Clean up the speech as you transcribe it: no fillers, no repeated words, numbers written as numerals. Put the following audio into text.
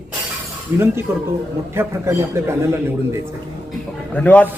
विनंती करतो, मोठ्या फरकाने आपल्या पॅनलला निवडून द्यायचं आहे. धन्यवाद.